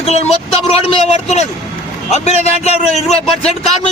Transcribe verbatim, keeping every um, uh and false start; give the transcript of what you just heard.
మొత్తం రోడ్డు మీద పడుతున్నది. అమ్మిన దాంట్లో ఇరవై పర్సెంట్ కార్మికులు.